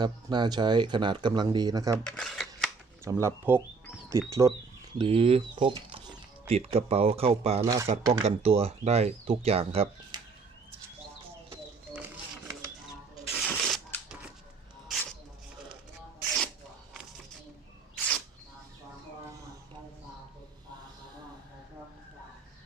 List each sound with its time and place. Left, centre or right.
0.0 s speech: centre
2.0 s camera: centre
3.0 s speech: centre
4.9 s speech: right
7.6 s speech: centre
8.0 s speech: right
13.3 s a sound: centre
17.9 s a sound: centre